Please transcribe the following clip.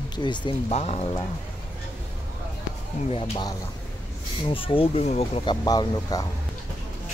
Deixa eu ver se tem bala. Vamos ver a bala. Não sou Uber, mas vou colocar bala no meu carro.